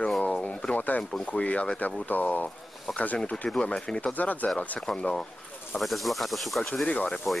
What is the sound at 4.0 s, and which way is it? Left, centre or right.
Speech, left.